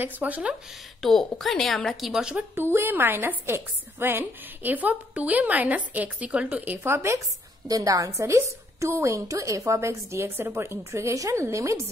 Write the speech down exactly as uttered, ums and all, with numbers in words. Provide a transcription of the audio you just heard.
X বসালাম। তো ওখানে আমরা কি বসাবো? Two a minus x. When f of two a minus x equal to f of x, then the answer is two into f of x dx এর উপর integration, limit.